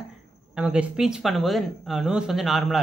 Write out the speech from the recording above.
நமக்கு ஸ்பீச் பண்ணும்போது நோஸ் வந்து நார்மலாக.